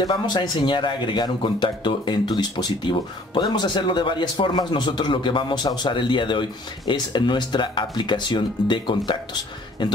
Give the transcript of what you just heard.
Te vamos a enseñar a agregar un contacto en tu dispositivo. Podemos hacerlo de varias formas. Nosotros lo que vamos a usar el día de hoy es nuestra aplicación de contactos.